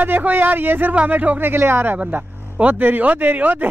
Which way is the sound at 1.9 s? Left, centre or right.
Right.